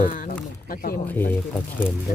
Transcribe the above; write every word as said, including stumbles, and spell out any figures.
ปลาเค็ม โอเคปลาเค็มเด้อ.